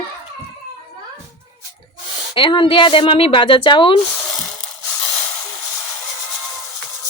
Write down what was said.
এখন দিয়া দেম আমি ভাজা চাউল।